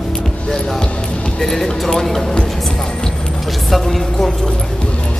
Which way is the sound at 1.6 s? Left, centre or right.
Centre.